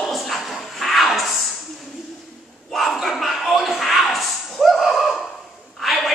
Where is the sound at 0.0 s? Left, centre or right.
Centre.